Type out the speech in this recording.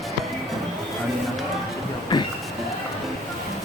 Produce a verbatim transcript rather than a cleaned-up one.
เอานี้นะ